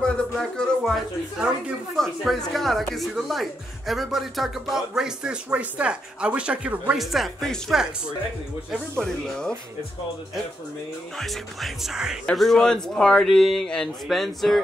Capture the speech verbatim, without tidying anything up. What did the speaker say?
By the black or the white, I don't give a fuck. Praise God, I can see the light. Everybody talk about race this, race that. I wish I could erase that. Face facts. Everybody love. It's called an affirmation. Noise complaint, sorry. Everyone's partying and Spencer.